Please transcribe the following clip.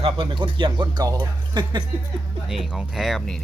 ครับเพิ่นเป็นคนเกียงคนเก่า นี่ของแท้ครับนี่